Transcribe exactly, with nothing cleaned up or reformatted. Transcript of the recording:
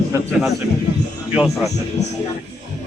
Mecenatem Piotra.